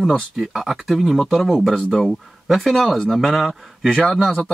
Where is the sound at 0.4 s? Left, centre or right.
Centre.